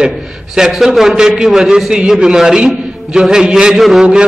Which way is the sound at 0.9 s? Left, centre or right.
Centre.